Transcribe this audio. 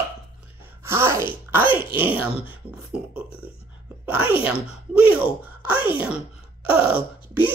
Hi, I am Will. I am B.